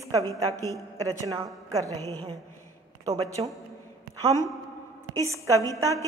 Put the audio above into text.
कविता की रचना कर रहे हैं। तो बच्चों, हम इस कविता के